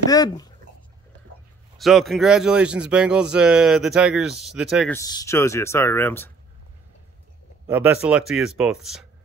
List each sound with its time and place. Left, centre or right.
0.1 s speech: centre
1.8 s speech: centre
4.9 s speech: centre
7.6 s speech: centre